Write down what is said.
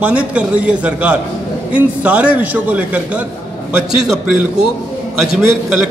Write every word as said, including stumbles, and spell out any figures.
अपमानित कर रही है सरकार। इन सारे विषयों को लेकर कर पच्चीस अप्रैल को अजमेर कलेक्टर।